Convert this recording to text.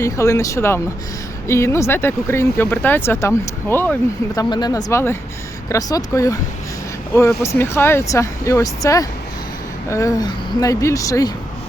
Їхали нещодавно. І, ну, знаєте, як українки обертаються там, ой, там мене назвали красоткою, ой, посміхаються. І ось це найбільший.